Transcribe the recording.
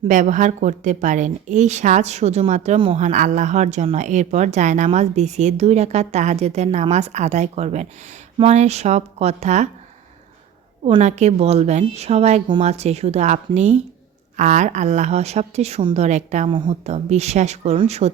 ব্যবহার করতে পারেন। এই সাজ শুধুমাত্র মহান আল্লাহর জন্য। এরপর জায়নামাজ বিছিয়ে 2 রাকাত তাহাজ্জুদের নামাজ আদায় করবেন। মনের সব কথা ওনাকে বলবেন। সবাই ঘুমাচ্ছে, শুধু আপনি আর আল্লাহ। সবচেয়ে সুন্দর একটা মুহূর্ত, বিশ্বাস করুন।